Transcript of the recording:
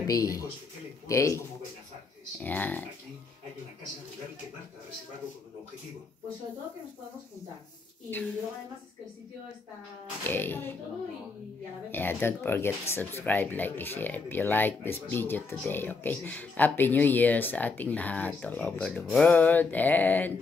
B. Okay? Yan. Pues sobre todo que nos podemos juntar. Y luego además es que el sitio está cerca de todo y a la vez. Yeah, don't forget to subscribe, like, and share if you like this video today, okay? Happy New Year sa ating lahat all over the world and